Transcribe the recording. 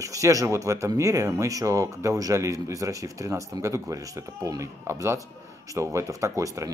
Все живут в этом мире. Мы еще, когда уезжали из России в 2013 году, говорили, что это полный абзац, что в такой стране.